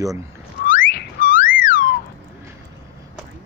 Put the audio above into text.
John.